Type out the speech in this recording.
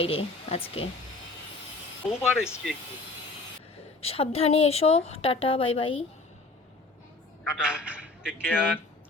বাইরে আজকে। বহুবার এসছি। সাবধানে এসো, tata, bye bye. Tata, take care.